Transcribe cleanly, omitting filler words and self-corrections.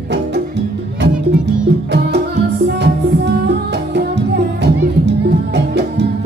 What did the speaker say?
Malah saya kelingan.